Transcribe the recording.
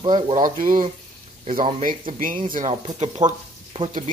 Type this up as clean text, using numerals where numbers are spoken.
But what I'll do is I'll make the beans and I'll put the